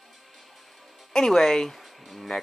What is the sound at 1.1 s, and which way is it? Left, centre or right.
Speech, centre.